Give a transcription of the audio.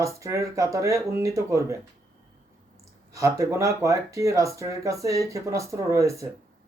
রাষ্ট্রের কাতারে উন্নীত করবে। হাতে গোনা কয়েকটি রাষ্ট্রের কাছে এই ক্ষেপণাস্ত্র রয়েছে।